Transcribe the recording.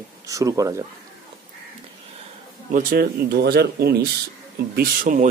শুরু করা যাক। বলছে 2019 বিশ্ব।